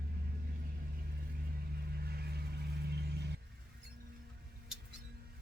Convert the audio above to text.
(no speech)